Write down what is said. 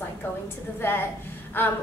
Like going to the vet.